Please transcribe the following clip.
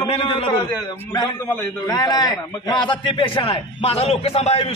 मॅनेजरला बोलव. मुद्दाम तुम्हाला इथं नाही नाही, मग काय? माझा ते पेशा नाही, माझा लोकसभा.